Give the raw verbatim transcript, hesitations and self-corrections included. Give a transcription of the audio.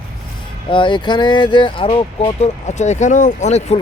এখানে যে আরও কত, আচ্ছা এখানেও অনেক ফুল।